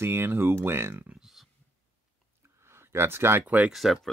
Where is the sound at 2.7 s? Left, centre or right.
Right.